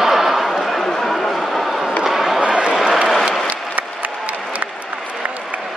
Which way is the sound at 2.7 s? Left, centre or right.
Centre.